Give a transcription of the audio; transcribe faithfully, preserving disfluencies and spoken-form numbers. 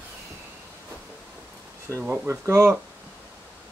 See what we've got.